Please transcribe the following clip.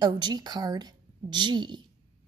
OG card G.